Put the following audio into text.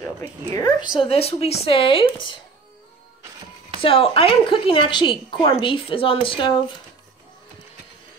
Over here. So this will be saved. So I am cooking, actually, corned beef is on the stove.